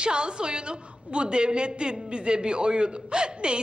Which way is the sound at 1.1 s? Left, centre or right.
Right.